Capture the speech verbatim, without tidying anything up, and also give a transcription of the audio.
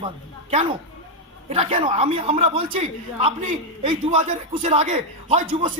কেন এটা কেন? আমি আমরা বলছি, আপনি এই দু হাজার একুশের আগে হয় যুবশ্রী।